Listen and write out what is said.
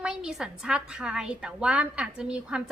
ไม่มีสัญชาติไทย แต่ว่าอาจจะมีความ